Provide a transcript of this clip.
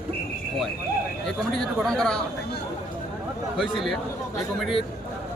হয়। এই কমিটি যিটো গঠন কৰা হৈছিলে, এই কমিটিত।